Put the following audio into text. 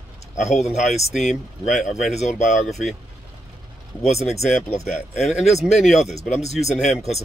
I hold in high esteem, right? I read his autobiography, was an example of that. And there's many others, but I'm just using him because